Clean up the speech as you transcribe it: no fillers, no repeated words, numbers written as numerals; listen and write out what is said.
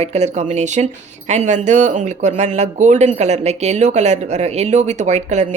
White colour combination. And வந்து உங்களுக்கு ஒரு மாதிரி நல்லா golden colour, like yellow colour வர, yellow with white colour.